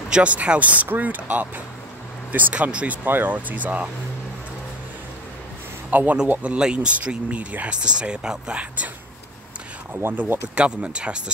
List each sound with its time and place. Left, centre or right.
0.1 s speech: centre
5.9 s speech: right
9.9 s speech: right